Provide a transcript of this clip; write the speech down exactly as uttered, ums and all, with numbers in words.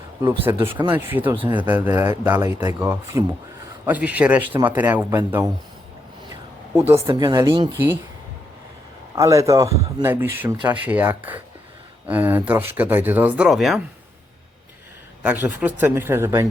lub serduszko. No i oczywiście to dalej tego filmu. Oczywiście reszty materiałów będą udostępnione linki, ale to w najbliższym czasie, jak e, troszkę dojdę do zdrowia. Także wkrótce myślę, że będzie.